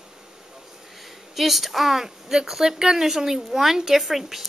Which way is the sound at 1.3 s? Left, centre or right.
Centre.